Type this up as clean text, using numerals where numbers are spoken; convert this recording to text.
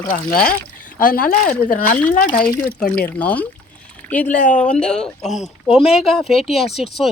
சொல்கிறாங்க. அதனால் இதை நல்லா டைல்யூட் பண்ணிடணும். இதில் வந்து ஒமேகா ஃபேட்டி ஆசிட்ஸும்.